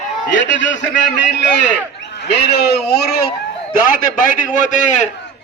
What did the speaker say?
ఎటు చూసినా నీళ్లే. మీరు ఊరు దాటి బయటికి పోతే.